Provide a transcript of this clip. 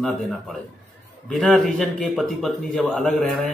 ना देना पड़े। बिना रीजन के पति पत्नी जब अलग रह रहे हैं।